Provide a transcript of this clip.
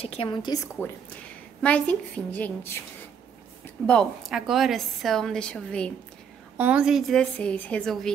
Aqui é muito escura. Mas enfim, gente. Bom, agora são, deixa eu ver, 11h16. Resolvi